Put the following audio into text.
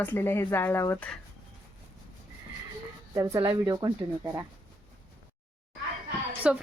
बसलेले आहे जाळ लावत. तर चला, व्हिडिओ कंटिन्यू करा. सो.